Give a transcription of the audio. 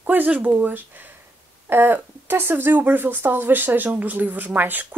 Coisas boas. Tess of the D'Urbervilles talvez seja um dos livros mais